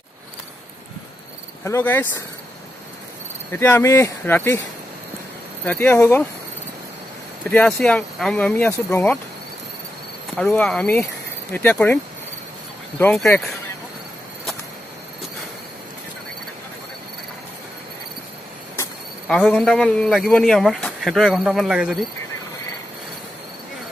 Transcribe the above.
Hello guys, এতিয়া আমি ৰাতিয়ে হৈ গ'ল। এতিয়া আমি আছোঁ দঙত আৰু আমি এতিয়া কৰিম দং ট্ৰেক। 2.5 ঘণ্টামান লাগিব নি আমাৰ, সিহঁতৰ এঘণ্টামান লাগে যদি।